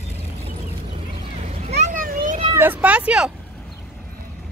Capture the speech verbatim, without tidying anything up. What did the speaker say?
Nana, mira. Despacio.